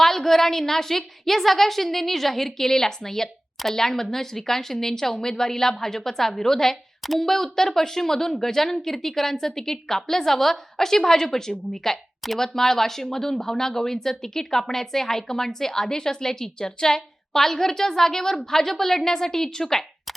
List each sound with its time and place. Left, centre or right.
0.0 s speech: centre
7.0 s speech: centre
7.3 s speech: centre